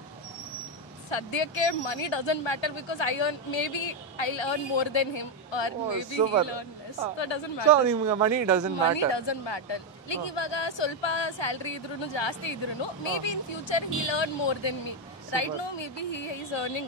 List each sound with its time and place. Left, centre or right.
1.1 s speech: left
8.1 s speech: centre
8.9 s speech: left